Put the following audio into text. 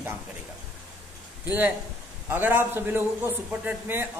काम करेगा। ठीक है, अगर आप सभी लोगों को सुपर टेट में।